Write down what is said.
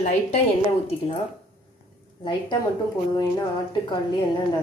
லைட்டாக எண்ணெய் ஊற்றிக்கலாம். லைட்டாக மட்டும் போதும், ஏன்னா ஆட்டுக்கால்லேயே எல்லாம்.